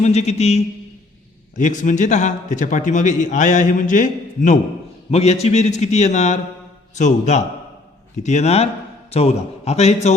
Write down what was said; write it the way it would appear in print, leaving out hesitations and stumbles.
म्हणजे किती? एक्स म्हणजे 10, त्याच्या पाठीमागे आय आहे म्हणजे 9. मग याची बेरीज किती येणार? 14. किती येणार? 14. आता हे 14.